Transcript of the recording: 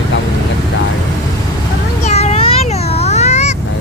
Công nghịch trời. Con muốn vào đó nữa.